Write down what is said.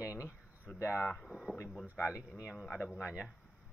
Ini sudah rimbun sekali. Ini yang ada bunganya.